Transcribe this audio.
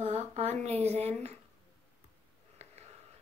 But I'm losing.